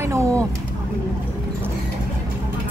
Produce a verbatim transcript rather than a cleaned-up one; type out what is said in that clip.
นู